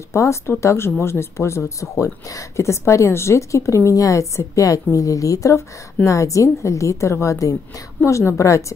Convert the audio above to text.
Пасту, также можно использовать сухой. Фитоспорин жидкий применяется 5 мл на 1 литр воды. Можно брать.